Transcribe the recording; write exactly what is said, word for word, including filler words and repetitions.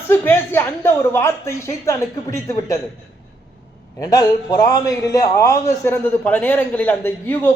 பேசிய அந்த ஒரு வார்த்தை ஷைத்தானுக்கு பிடித்து விட்டது. என்றால் பொறாமைகளிலே ஆக சிறந்தது பல நேரங்களில் அந்த ஈகோ.